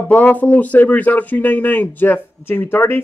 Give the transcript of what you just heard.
Buffalo Sabres out of 399, Jamie Tardif.